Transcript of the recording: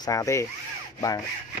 សាទេបាទ។